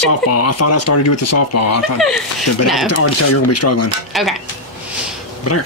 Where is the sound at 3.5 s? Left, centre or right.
Left.